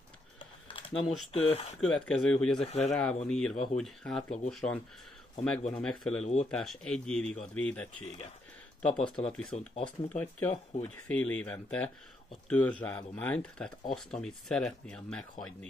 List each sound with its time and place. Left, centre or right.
0.4 s typing: left
1.0 s speech: centre
1.3 s speech: left
1.8 s speech: centre
2.6 s speech: left
2.9 s speech: centre
9.5 s speech: left
9.8 s speech: centre